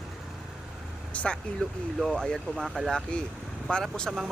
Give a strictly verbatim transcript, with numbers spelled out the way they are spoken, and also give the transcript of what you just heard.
Sa Iloilo. Ayan po, mga kalaki. Para po sa mga